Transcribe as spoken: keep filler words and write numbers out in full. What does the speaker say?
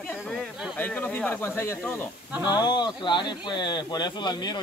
Ahí que los sinvergüenza y es todo. No, claro, pues por eso la admiro.